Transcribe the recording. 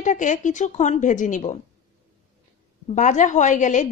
এটাকে কিছুক্ষণ ভেজে নিব। ভাজা হয়ে গেলে।